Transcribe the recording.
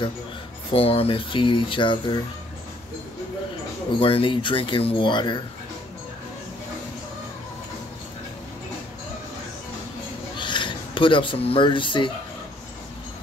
Farm and feed each other. We're going to need drinking water. Put up some emergency.